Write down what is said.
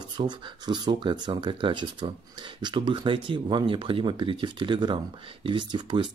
С высокой оценкой качества. И чтобы их найти, вам необходимо перейти в Telegram и ввести в поиск.